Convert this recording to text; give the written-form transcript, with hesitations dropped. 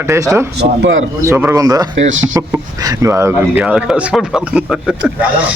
Taste? Super. సూపర్గా ఉందా? Taste. నువ్వు.